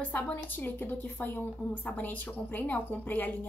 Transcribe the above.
O sabonete líquido, que foi um sabonete que eu comprei, né? Eu comprei a linha